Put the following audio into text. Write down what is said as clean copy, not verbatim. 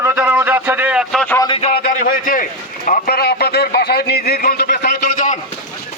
জানানো যাচ্ছে যে 144 ধারা জারি হয়েছে, আপনারা আপনাদের বাসায় নিজ নিজ গন্তব্যস্থানে চলে যান।